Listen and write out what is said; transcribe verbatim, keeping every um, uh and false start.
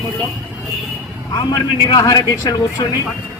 ఆమరణ నిరాహార దీక్షలు కూర్చొని.